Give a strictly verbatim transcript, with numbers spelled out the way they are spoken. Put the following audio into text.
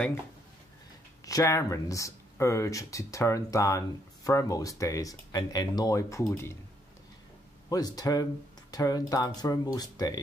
Germans urged to turn down thermostats and annoy Putin. What is turn turn down thermostat?